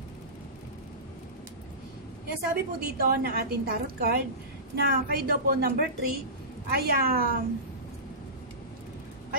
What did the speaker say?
Kaya sabi po dito na ating tarot card na kayo daw po number 3 ay